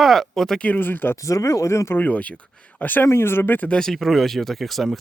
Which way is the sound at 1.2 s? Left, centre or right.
Left.